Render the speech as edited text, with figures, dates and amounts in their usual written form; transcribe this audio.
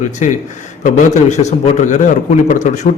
வச்சு இப்போ பர்த்டே விஷேஷம் போட்டிருக்காரு. அவர் கூலி படத்தோட ஷூட்.